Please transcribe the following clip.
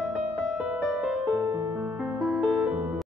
(no speech)